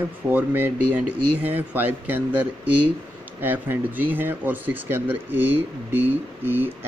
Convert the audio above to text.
4 में D and E है, 5 के अंदर E F and जी है और 6 के अंदर E D E.